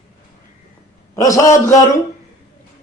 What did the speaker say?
ప్రసాద్ గారు.